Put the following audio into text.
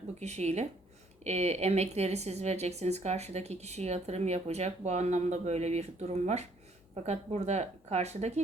Bu kişiyle. Emekleri siz vereceksiniz. Karşıdaki kişi yatırım yapacak. Bu anlamda böyle bir durum var. Fakat burada karşıdaki